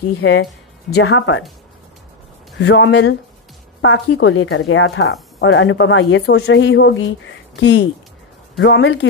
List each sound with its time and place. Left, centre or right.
0.2 s speech: left
2.6 s a woman's voice: left